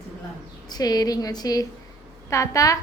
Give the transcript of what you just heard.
சரிங்க மச்சி. தாத்தா.